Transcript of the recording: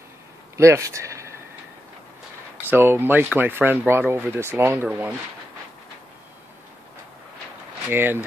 Lift. So Mike, my friend, brought over this longer one. And